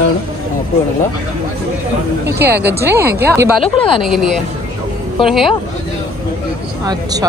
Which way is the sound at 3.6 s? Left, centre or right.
Centre.